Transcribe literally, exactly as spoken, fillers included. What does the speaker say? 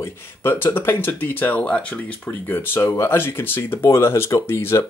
But uh, the painted detail actually is pretty good. So uh, as you can see, the boiler has got these uh,